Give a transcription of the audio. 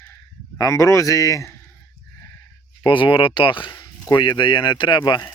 Амброзії по зворотах кої дає не треба.